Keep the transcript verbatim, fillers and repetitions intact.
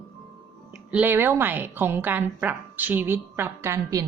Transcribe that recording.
เลเวลใหม่ของการปรับชีวิตปรับการเปลี่ยน